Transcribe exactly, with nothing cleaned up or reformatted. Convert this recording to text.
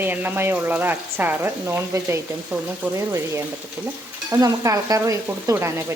എണ്ണമയമുള്ളത്, അച്ചാറ്, non veg items ഒന്നും courier വഴി ചെയ്യാൻ പറ്റത്തില്ല. അത് നമുക്ക് ആൾക്കാരുടെ കയ്യിൽ കൊടുത്തു വിടാനേ പറ്റൂ.